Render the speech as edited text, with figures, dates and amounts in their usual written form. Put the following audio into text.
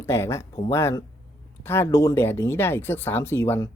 แตกแล้วผมว่า ถ้าโดนแดดอย่างนี้ได้อีกสัก3-4 วัน